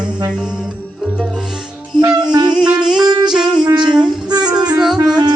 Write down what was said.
Yüreğin ince ince sızlamadı.